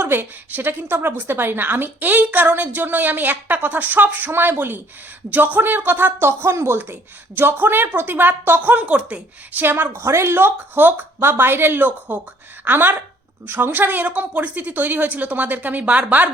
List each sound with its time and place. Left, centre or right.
0.0 s a woman's voice: right
8.7 s a woman's voice: right
9.9 s a woman's voice: right